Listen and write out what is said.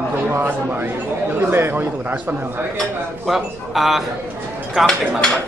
度啊，同埋有啲咩可以同大家分享下？ Well，鑑定文物。